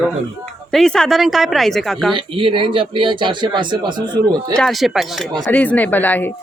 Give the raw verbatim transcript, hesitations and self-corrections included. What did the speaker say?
तर ही साधारण काय प्राइस आहे काका? ही- ही रेंज आपली आहे चारशे पाचशे पासून सुरू होते. चारशे पाचशे, रिझनेबल आहे.